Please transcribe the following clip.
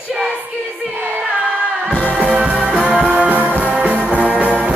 Esquisita.